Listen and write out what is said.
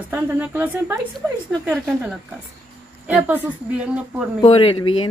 Bastante, no que lo hacen, váyase, váyase, no quiere que entre a la casa. Era por sus bien, no por mí. Por el bien.